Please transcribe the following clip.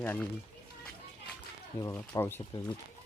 आणि हे बघा, पाहू शकता तुम्ही.